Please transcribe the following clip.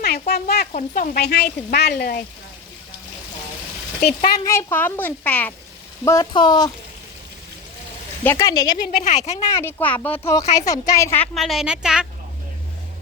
หมายความว่าขนส่งไปให้ถึงบ้านเลย ติดตั้งให้พร้อม18,000เบอร์โทร เดี๋ยวก่อนเดี๋ยวยายพินไปถ่ายข้างหน้าดีกว่า เบอร์โทรใครสนใจทักมาเลยนะจ๊ะ